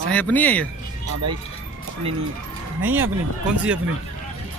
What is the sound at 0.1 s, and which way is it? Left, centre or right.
Speech, centre.